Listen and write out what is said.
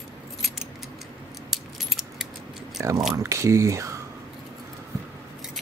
M on key.